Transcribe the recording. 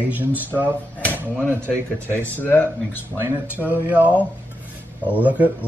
Asian stuff. I want to take a taste of that and explain it to y'all. Look at.